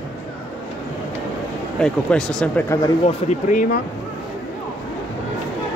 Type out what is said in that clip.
Ecco, questo è sempre Canary Wharf di prima.